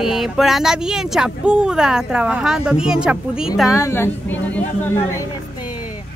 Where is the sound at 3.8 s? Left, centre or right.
Centre.